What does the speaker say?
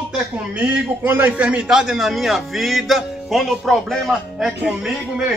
É comigo, quando a enfermidade é na minha vida, quando o problema é comigo, meu